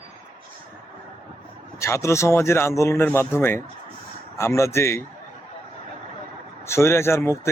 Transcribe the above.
ছাত্র সমাজের আন্দোলনের মাধ্যমে আমরা যেই স্বৈরাচার মুক্ত।